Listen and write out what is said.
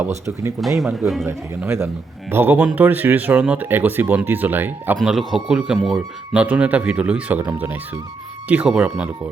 বস্তুখিনি কোনে ইমানকৈ সজাই থাকে, নহয় জানো? ভগৱন্তৰ শ্ৰীচৰণত এগছি বন্তি জ্বলাই আপোনালোক সকলোকে মোৰ নতুন এটা ভিডিঅ'লৈ স্বাগতম জনাইছোঁ। কি খবৰ আপোনালোকৰ?